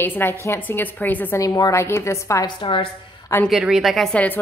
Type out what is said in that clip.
And I can't sing its praises anymore. And I gave this 5 stars on Goodreads. Like I said, it's